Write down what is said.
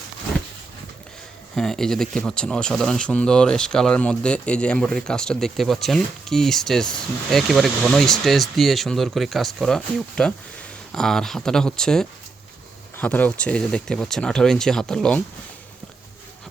হ্যাঁ, এই যে দেখতে পাচ্ছেন অসাধারণ সুন্দর অ্যাশ কালারের মধ্যে এই যে এমব্রয়ডারি কাজটা দেখতে পাচ্ছেন, কি স্টেজ, একেবারে ঘন স্টেজ দিয়ে সুন্দর করে কাজ করা ইউকটা। আর হাতাটা হচ্ছে এই যে দেখতে পাচ্ছেন 18 ইঞ্চি হাতার লং।